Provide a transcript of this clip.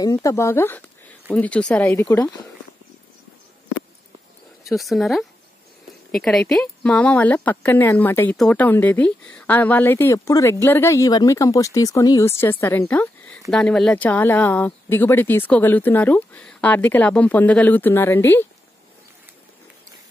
ఎంత బాగా ఉంది చూసారా. ఇది కూడా చూస్తున్నారా. ఇక్కడైతే మామ వాళ్ళ పక్కనే అన్నమాట ఈ తోట ఉండేది. వాళ్ళైతే ఎప్పుడు రెగ్యులర్ గా ఈ వర్మీ కంపోస్ట్ తీసుకొని యూజ్ చేస్తారంట. దానివల్ల చాలా దిగుబడి తీసుకోగలుగుతున్నారు, ఆర్థిక లాభం పొందగలుగుతున్నారండి.